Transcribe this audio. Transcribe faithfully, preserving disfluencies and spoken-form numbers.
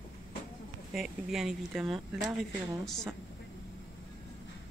Et bien évidemment la référence.